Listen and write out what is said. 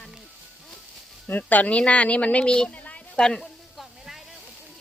ตอนนี้หน้านี้มันไม่มีตอน ขอบคุณมือกล่องในไลน์เด้อขอบคุณ